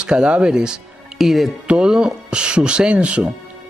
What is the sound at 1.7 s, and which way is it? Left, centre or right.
Speech, centre.